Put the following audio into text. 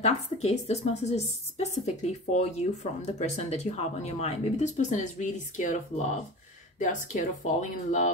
That's the case. This message is specifically for you from the person that you have on your mind. Maybe this person is really scared of love. They are scared of falling in love.